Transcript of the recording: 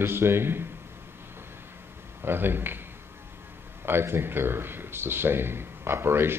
To sing. I think it's the same operation.